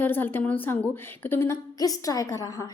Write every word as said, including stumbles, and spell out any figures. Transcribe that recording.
झालं ते म्हणून सांगू की तुम्ही नक्कीच ट्राय करा हा.